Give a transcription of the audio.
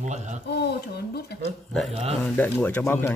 Ô trời ơi, đút kìa. Đợi nguội cho bóc cho.